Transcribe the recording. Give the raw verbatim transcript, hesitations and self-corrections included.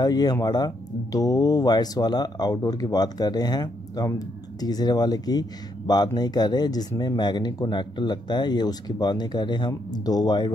ये हमारा दो वायर्स वाला आउटडोर की बात कर रहे हैं, तो हम तीसरे वाले की बात नहीं कर रहे जिसमें मैग्नेट कनेक्टर लगता है, ये उसकी बात नहीं कर रहे हम दो वायर।